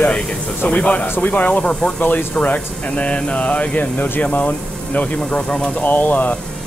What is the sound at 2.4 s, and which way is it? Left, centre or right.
Speech, left.